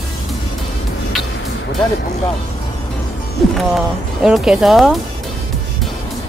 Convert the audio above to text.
고자리 풍강. 이렇게 해서.